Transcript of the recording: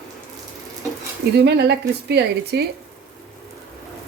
இதுவுமே நல்லா கிறிஸ்பி ஆகிடுச்சு.